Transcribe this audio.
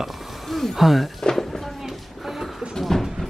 はい。